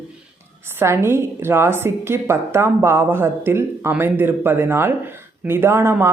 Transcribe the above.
சனி ராசிக்கு 10ஆம் பாவகத்தில் அமைந்திருப்பதனால் நிதானமாக.